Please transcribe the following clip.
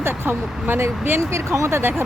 মানে বিএনপির ক্ষমতা দেখা।